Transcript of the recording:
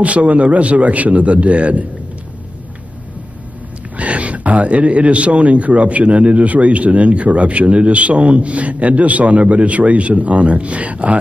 Also in the resurrection of the dead. It is sown in corruption and it is raised in incorruption. It is sown in dishonor, but it's raised in honor.